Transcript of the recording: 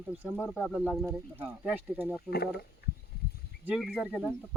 100 रुपये आपल्याला लागणार आहे. त्याच ठिकाणी आपण जर जैविक जर केलं तर.